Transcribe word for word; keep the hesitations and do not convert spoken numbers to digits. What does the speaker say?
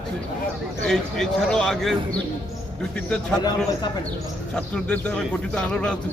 এই এছাড়াও আগে দুই- দুই তিনটা ছাত্র ছাত্রদের দ্বারা গঠিত আরো রাজনৈতিক।